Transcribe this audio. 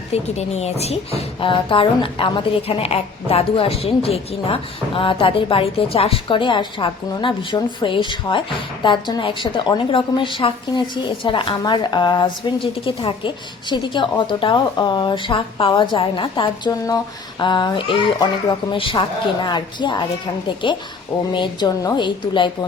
কিনে নিয়েছি, কারণ আমাদের এখানে এক দাদু আসেন যে কিনা তাদের বাড়িতে চাষ করে, আর শাকগুলো না ভীষণ ফ্রেশ হয়, তার জন্য একসাথে অনেক রকমের শাক কিনেছি। এছাড়া আমার হাজব্যান্ড যেদিকে থাকে সেদিকে অতটাও শাক পাওয়া যায় না, তার জন্য এই অনেক রকমের শাক কেনা আর কি। আর এখান থেকে ও মেয়ের জন্য এই তুলাই।